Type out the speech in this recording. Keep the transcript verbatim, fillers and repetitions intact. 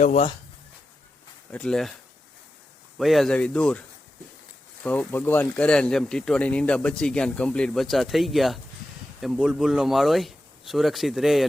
આવવા એટલે વયા જાવી દૂર. ભ- ભગવાન કરે ને જેમ ટીટોડી ઈંડા બચી ગયા ને કમ્પ્લીટ બચ્ચા થઈ ગયા, એમ બુલબુલનો માળો સુરક્ષિત રહે.